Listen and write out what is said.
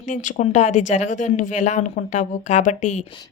ప్రయత్నించకుండా అది జరగదు అని నువ్వు ఎలా అనుకుంటావు? కాబట్టి.